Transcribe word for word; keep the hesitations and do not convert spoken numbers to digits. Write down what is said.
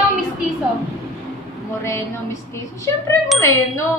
O mestizo? Moreno, mestizo. Siyempre, moreno.